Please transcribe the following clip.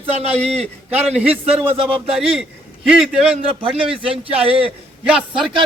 नाही, कारण ही सर्व जबाबदारी ही देवेंद्र फडणवीस यांची आहे. या सरकार.